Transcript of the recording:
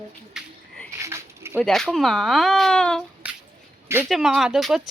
ওই দেখো মা, দেখছে মা আদর করছে।